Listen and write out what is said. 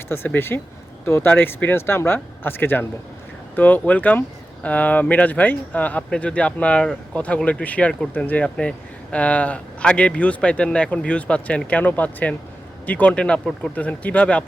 আসতেছে বেশি। তো তার এক্সপিরিয়েন্সটা আমরা আজকে জানবো। তো welcome Miraj ভাই, আপনি যদি আপনার কথাগুলো একটু শেয়ার করতেন যে আপনি আগে ভিউজ পাইতেন না, এখন ভিউজ পাচ্ছেন, কেন পাচ্ছেন, কি কন্টেন্ট আপলোড করতেছেন, কিভাবে।